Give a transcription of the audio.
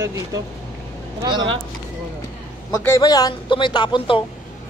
Dito. Tara, tara. Magkaiba yan. Ito may tapon to.